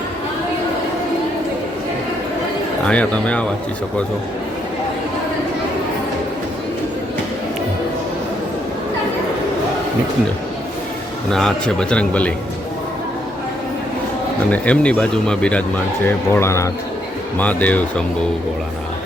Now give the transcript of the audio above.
અહીંયા તમે આ વાંચી શકો છો. અને આ છે બજરંગબલી અને એમની બાજુમાં બિરાજમાન છે ભોળાનાથ, મહાદેવ શંભુ ભોળાનાથ.